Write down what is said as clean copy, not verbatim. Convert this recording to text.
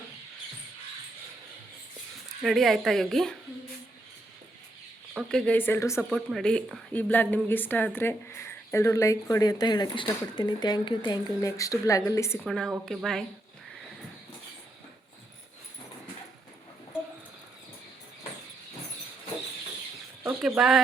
Ready ಆಯಿತಾ Yogi? Okay guys, ಎಲ್ಲರೂ support ಮಾಡಿ. ಈ ಬ್ಲಾಗ್ ನಿಮ್ಗೆ ಇಷ್ಟ ಆದರೆ ಎಲ್ಲರೂ ಲೈಕ್ ಕೊಡಿ ಅಂತ ಹೇಳೋಕ್ಕೆ ಇಷ್ಟಪಡ್ತೀನಿ. Thank you, thank you. Next ಬ್ಲಾಗಲ್ಲಿ ಸಿಗೋಣ. Okay, bye. Okay, bye.